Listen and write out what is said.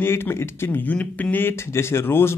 में it can यूनिपिनेट, जैसे रोज।